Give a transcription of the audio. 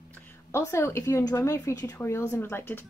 Also, if you enjoy my free tutorials and would like to